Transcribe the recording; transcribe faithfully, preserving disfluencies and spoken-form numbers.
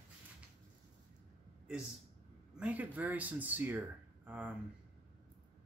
Is make it very sincere. Um,